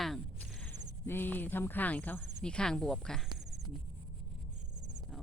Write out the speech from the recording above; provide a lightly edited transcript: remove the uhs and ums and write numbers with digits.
าง นี่ทำข้างให้เขานี่ข้างบวบค่ะ นี่